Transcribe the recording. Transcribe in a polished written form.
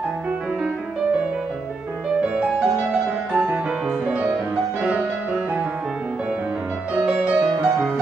(no speech)